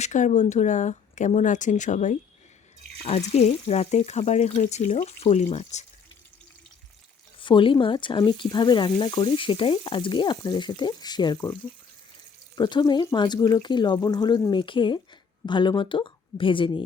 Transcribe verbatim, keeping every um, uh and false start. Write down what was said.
নমস্কার বন্ধুরা, কেমন আছেন সবাই? আজকে রাতের খাবারে হয়েছিল ফলি মাছ। ফলি মাছ আমি কিভাবে রান্না করি সেটাই আজকে আপনাদের সাথে শেয়ার করব। প্রথমে মাছগুলোকে লবণ হলুদ মেখে ভালো মতো ভেজে নিয়ে।